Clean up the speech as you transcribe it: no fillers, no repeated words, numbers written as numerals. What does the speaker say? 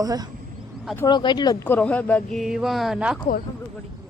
હે. આ થોડોક એટલો જ કરો હે, બાકી નાખો સંભળું પડી ગયો.